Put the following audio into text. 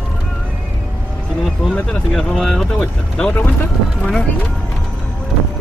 Aquí no nos podemos meter, así que nos vamos a dar otra vuelta. ¿Damos otra vuelta? Bueno. Sí.